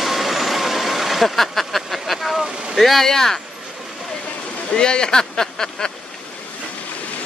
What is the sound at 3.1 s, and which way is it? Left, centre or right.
Speech, centre.